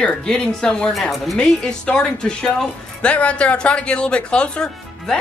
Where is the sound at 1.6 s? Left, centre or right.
Centre.